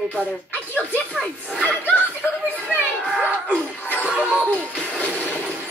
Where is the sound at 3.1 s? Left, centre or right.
Right.